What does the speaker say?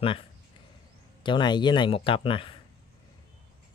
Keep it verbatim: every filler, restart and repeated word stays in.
Nè, chỗ này với này một cặp nè.